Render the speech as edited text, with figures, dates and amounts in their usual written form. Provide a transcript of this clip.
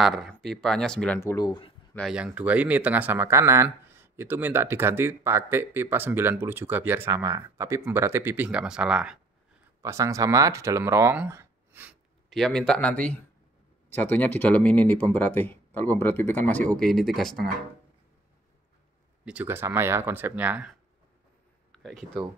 Pipanya 90. Nah, yang dua ini tengah sama kanan itu minta diganti pakai pipa 90 juga biar sama. Tapi pemberatnya pipih nggak masalah. Pasang sama di dalam rong. Dia minta nanti jatuhnya di dalam ini nih pemberatnya. Kalau pemberat pipih kan masih oke, ini 3,5. Ini juga sama ya konsepnya. Kayak gitu.